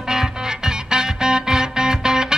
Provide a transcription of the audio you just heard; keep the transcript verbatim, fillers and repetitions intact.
(no speech)